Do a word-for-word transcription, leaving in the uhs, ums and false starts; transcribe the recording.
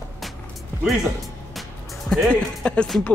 Luísa! Ei!